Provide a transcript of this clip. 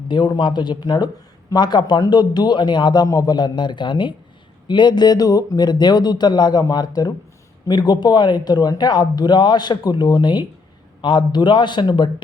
దేవుడు మాతో చెప్పినాడు, మాకు ఆ పండొద్దు అని ఆదాము అవ్వలు అన్నారు. కానీ లేదు లేదు, మీరు దేవదూతల్లాగా మారుతారు, మీరు గొప్పవారు అవుతారు అంటే ఆ దురాశకు లోనై ఆ దురాశను బట్టి.